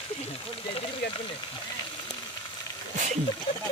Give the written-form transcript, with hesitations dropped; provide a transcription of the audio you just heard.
திருப்பி கட் பண்ணு.